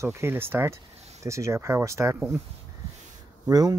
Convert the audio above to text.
So keyless start. This is your power start button. Room.